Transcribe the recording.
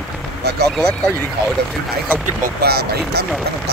Bà con cô bác có gì điện thoại được Hải 0913785808.